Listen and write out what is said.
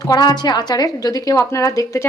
করা আছে আচারের, যদি কেউ আপনারা দেখতে চান।